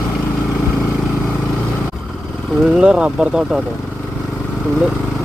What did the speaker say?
Full rubber തോട്ടം കേട്ടോ, full.